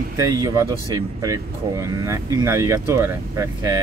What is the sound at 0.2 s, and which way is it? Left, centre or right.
Speech, centre.